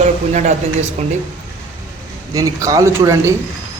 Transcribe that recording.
పుంజ అంటే అర్థం చేసుకోండి. దీని కాళ్ళు చూడండి.